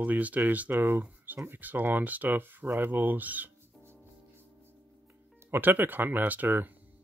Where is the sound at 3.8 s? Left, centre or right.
Right.